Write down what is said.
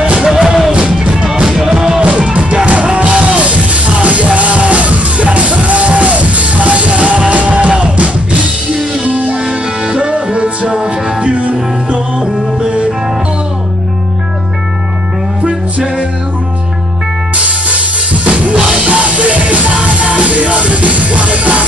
Hold on you, get a hold on you, get a hold on you. If you in the dark, you know they all pretend. What about me? Not like the others. What about